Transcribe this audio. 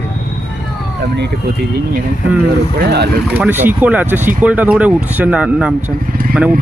তার মানে এটা প্রতিদিনই এখানে সন্ধ্যার উপরে আলোর মানে শিকল আছে, শিকলটা ধরে উঠছে না নামছেন, মানে।